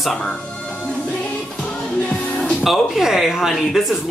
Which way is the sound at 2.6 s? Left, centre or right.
Centre.